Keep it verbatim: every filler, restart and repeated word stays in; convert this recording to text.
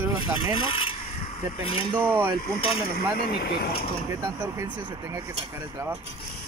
Hasta menos, dependiendo el punto donde nos manden y que con, con qué tanta urgencia se tenga que sacar el trabajo.